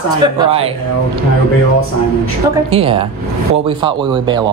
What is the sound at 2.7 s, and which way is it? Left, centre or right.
A woman's voice, centre.